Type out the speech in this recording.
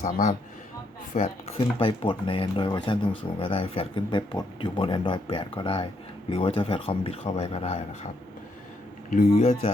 สามารถ แฟลชขึ้นไปปลดใน Android เวอร์ชันสูงๆก็ได้ แฟลชขึ้นไปปลดอยู่บน Android 8 ก็ได้ หรือว่าจะแฟลช COMBIT เข้าไปก็ได้นะครับ หรือจะ